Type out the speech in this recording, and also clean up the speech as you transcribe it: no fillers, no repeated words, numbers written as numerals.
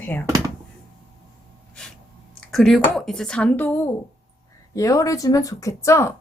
돼요. 그리고 이제 잔도 예열해주면 좋겠죠?